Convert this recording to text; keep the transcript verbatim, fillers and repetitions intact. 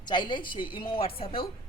চাইলে সেই ইমো হোয়াটসঅ্যাপেও।